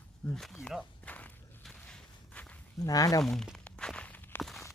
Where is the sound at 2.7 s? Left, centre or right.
Left.